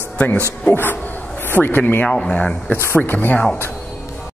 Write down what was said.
Thing is freaking me out, man. It's freaking me out.